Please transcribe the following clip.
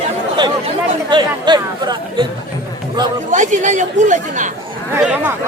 வயசுனா என் பூ வச்சுனா.